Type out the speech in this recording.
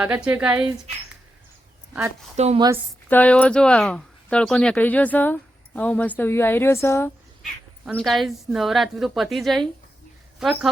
સ્વાગત છે ગાઈઝ. આજ તો મસ્ત એવો જો તડકો નીકળી ગયો છે, આવો મસ્ત વ્યૂ આવી રહ્યો છે. અને ગાઈઝ, નવરાત્રિ તો પતી જાય. પણ.